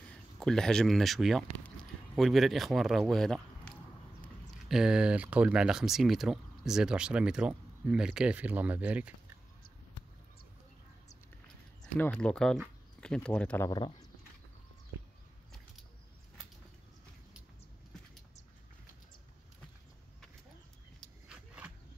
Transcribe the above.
كل حاجة منا شوية. والبير الاخوان راه هو هذا، لقاو الماء على 50 متر، زادوا 10 متر، الماء الكافي اللهم بارك. هنا واحد local، كاين طواليط على برا.